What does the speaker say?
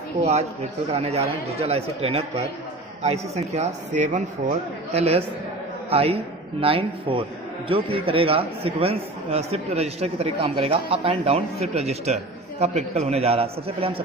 को आज प्रैक्टिकल कराने जा रहे हैं digital IC trainer पर। आईसी संख्या 74LSI94, जो कि करेगा sequence shift register की तरह काम करेगा। Up and down shift register का प्रैक्टिकल होने जा रहा है। सबसे पहले हम।